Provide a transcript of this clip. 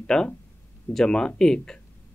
जमा 1।